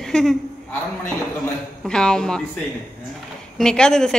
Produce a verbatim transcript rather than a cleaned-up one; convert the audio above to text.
அரண்மனையில் இருக்கிற மாதிரி. ஆமாம். டிசைனு. இன்னைக்காவது இதை.